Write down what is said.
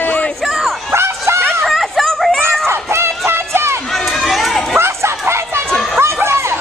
Prussia! Prussia! Get your ass over here! Pay attention! Prussia, pay attention! Prussia!